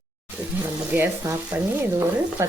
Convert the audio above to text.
நம்ம case of பண்ணி இது ஒரு 10